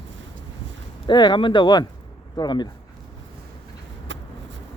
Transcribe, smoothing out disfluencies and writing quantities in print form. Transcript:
예, 갑니다. 원. 돌아갑니다.